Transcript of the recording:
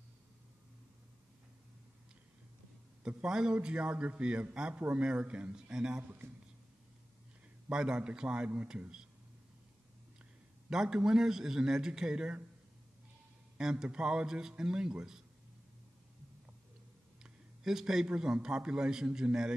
The Phylogeography of Afro-Americans and Africans by Dr. Clyde Winters. Dr. Winters is an educator, anthropologist, and linguist. His papers on population genetics